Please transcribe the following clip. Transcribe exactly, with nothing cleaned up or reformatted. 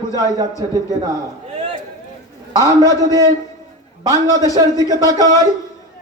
বোঝাই যাচ্ছে, ঠিক কিনা? আমরা যদি বাংলাদেশের দিকে তাকাই।